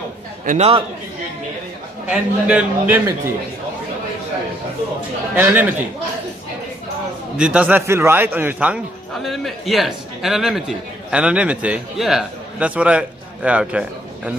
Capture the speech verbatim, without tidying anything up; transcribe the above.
And not Anonymity. Anonymity. Does that feel right on your tongue? Anonymity. Yes. Anonymity. Anonymity? Yeah. That's what I... Yeah, okay.